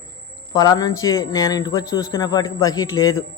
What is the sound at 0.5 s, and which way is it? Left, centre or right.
Speech, centre.